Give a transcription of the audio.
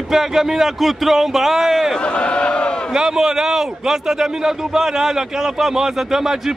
Pega a mina com tromba, aê! Na moral, gosta da mina do baralho, aquela famosa dama de